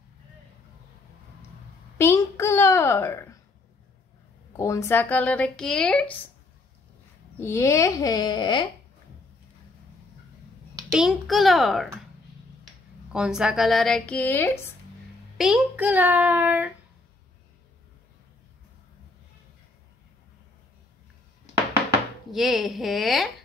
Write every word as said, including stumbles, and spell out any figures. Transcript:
Pink colour. कौन सा colour है किड्स? ये है पिंक कलर। कौन सा कलर है kids? Pink colour. ये है।